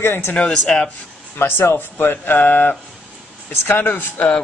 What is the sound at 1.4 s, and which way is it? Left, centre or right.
Speech, left.